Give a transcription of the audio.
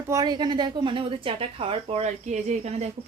পর এখানে দেখো, মানে ওদের চাটা খাওয়ার পর আর কি, এই যে এখানে দেখো।